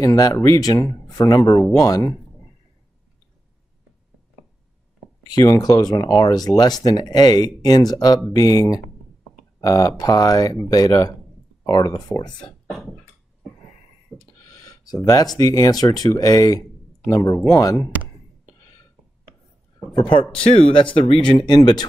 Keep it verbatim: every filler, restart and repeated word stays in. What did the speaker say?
In that region for number one, Q enclosed when R is less than A ends up being uh, pi beta r to the fourth. So that's the answer to A number one. For part two, that's the region in between.